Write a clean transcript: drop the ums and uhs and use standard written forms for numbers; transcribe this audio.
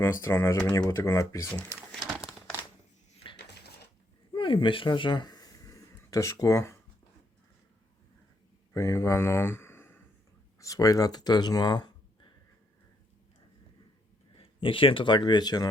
Stronę, żeby nie było tego napisu. No i myślę, że te szkło, powiem wam, no, swoje lata też ma. Nie chciałem to tak, wiecie, no.